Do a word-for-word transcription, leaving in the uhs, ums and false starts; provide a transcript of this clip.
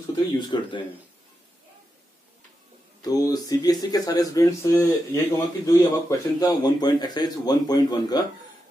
Use करते हैं। तो सीबीएसई के सारे स्टूडेंट्स से यही कहूंगा कि जो ये अब क्वेश्चन था one point exercise one point one का।